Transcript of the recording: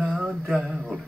Down, down.